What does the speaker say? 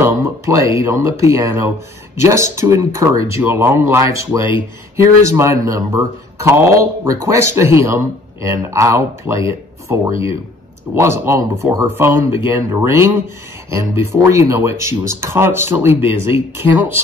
Played on the piano just to encourage you along life's way. Here is my number. Call, request a hymn, and I'll play it for you. It wasn't long before her phone began to ring, and before you know it, she was constantly busy counseling.